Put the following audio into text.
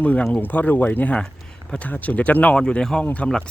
เมืองหลวงพ่อรวยเนี่ยฮะพระธาตุเชิงเดี๋ยวจะนอนอยู่ในห้องทำหลัก